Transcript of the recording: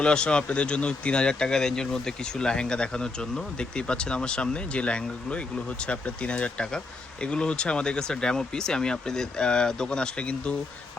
চলে আসলাম আপনাদের জন্য 3000 টাকা রেঞ্জের মধ্যে কিছু লেহেঙ্গা দেখানোর জন্য। দেখতেই পাচ্ছেন আমার সামনে যে লেহেঙ্গাগুলো, এগুলো হচ্ছে আপনার 3000 টাকা। এগুলো হচ্ছে আমাদের কাছে ডেমো পিস। আমি আপনাদের দোকান আসলে কিন্তু